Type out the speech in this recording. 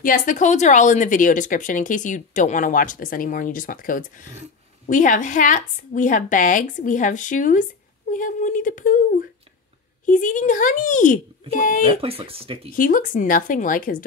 Yes, the codes are all in the video description in case you don't want to watch this anymore and you just want the codes. We have hats, we have bags, we have shoes, we have Winnie the Pooh. He's eating honey. Yay. That place looks sticky. He looks nothing like his